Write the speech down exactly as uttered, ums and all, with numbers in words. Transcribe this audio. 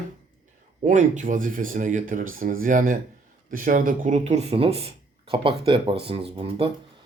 O-ring vazifesine getirirsiniz. Yani dışarıda kurutursunuz. Kapakta yaparsınız bunu da.